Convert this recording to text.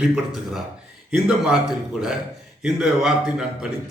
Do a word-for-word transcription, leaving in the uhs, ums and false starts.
வெளிப்படுத்துகிறார். இந்த மாதத்தில் கூட இந்த வார்த்தை நான் படித்து.